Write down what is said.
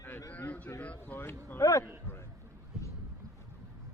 Evet, büyük çevir, koy, sonra Evet. giriyoruz oraya.